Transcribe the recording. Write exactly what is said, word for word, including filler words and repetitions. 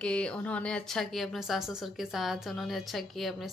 कि उन्होंने अच्छा किया अपने सास ससुर के साथ, उन्होंने अच्छा किया अपने।